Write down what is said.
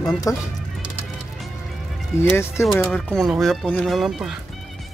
Manta. Y este voy a ver cómo lo voy a poner la lámpara.